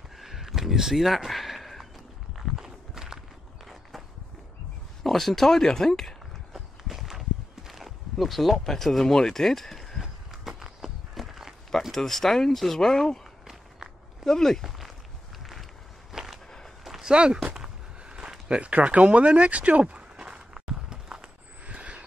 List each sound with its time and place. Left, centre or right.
0.2 s a sound: centre
2.5 s walk: centre
5.0 s speech: centre
6.5 s walk: centre
8.6 s speech: centre
10.6 s walk: centre
11.9 s speech: centre
14.2 s speech: centre
15.3 s a sound: centre
17.0 s speech: right
18.0 s a sound: right